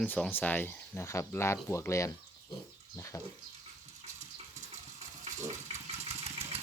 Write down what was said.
สองสายนะครับลาดบวกแลน นะครับ